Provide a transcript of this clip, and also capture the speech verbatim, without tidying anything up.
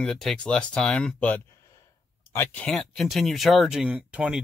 That takes less time, but I can't continue charging twenty.